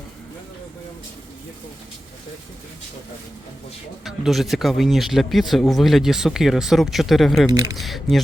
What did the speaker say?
Дуже цікавий ніж для піци у вигляді сокири 44 гривні. Ніж.